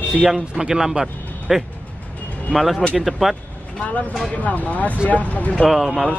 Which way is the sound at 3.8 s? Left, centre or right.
Left.